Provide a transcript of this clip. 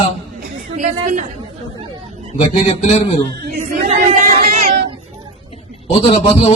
గట్టిగా చెప్తలేరు మీరు. పోతారా బస్సులో?